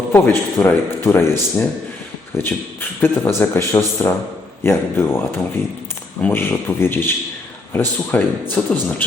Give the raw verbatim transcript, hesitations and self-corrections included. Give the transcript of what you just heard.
Odpowiedź, która, która jest, nie? Słuchajcie, pyta was jakaś siostra, jak było, a to mówi, a możesz odpowiedzieć, ale słuchaj, co to znaczy?